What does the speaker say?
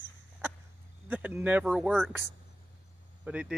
That never works, but it did.